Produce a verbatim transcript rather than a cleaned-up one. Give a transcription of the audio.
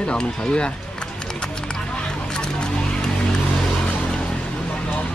Rồi mình thử ra.